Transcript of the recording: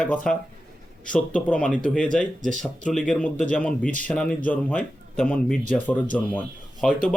কথা সত্য প্রমাণিত হয়ে যায় যে ছাত্রলীগের মধ্যে যেমন বীর সেনানীর জন্ম হয়, তেমন মীরজাফরের জন্ম হয়। হয়তোবা।